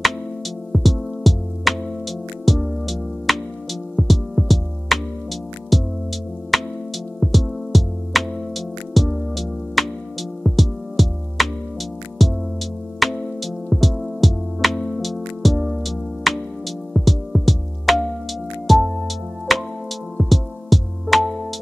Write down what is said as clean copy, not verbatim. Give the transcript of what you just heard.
(no speech)